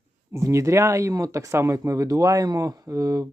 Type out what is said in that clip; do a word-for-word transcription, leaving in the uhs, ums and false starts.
Внідряємо, так само, як ми видуваємо. Е,